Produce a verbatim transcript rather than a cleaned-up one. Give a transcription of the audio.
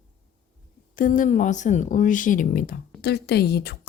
뜨는 맛은 울실입니다. 뜰 때 이 촉감.